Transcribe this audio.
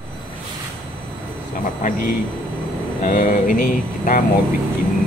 Selamat pagi. Ini kita mau bikin